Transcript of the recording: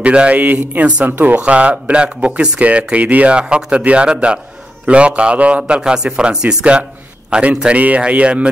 Biday in sanduuqa black boxiska ee kaydiya xogta diyaaradda loo qaado dalkaasi Faransiiska. Arrintani ayaa.